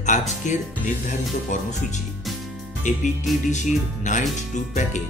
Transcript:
আজকের নির্ধারিত কর্মসূচি এপিটিডিসির night tour package.